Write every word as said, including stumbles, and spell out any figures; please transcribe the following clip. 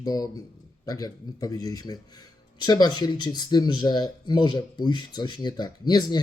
Bo tak jak powiedzieliśmy, trzeba się liczyć z tym, że może pójść coś nie tak. Nie.